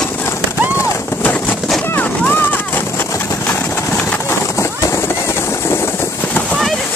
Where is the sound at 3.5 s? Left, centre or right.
Left.